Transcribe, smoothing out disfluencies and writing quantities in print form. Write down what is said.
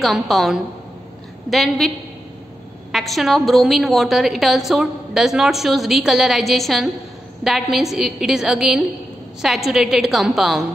Compound. Then with action of bromine water, it also does not show recolorization. That means it is again saturated compound.